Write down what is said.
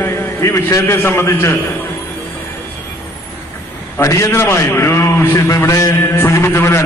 ഈ വിഷയത്തെ സംബന്ധിച്ച് അടിയന്തരമായി ഒരു വിഷയം ഇവിടെ സൂചിപ്പിച്ച പോലെ.